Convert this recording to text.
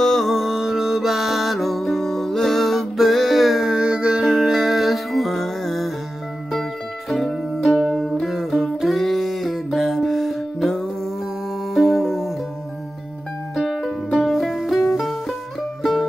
A bottle of burgerless wine, which my true love did not know.